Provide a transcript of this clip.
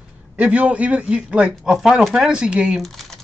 If you even like a Final Fantasy game.